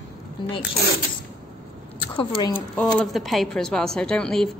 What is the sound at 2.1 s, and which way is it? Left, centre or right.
Speech, centre.